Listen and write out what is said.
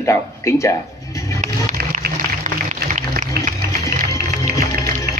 Trọng kính chào.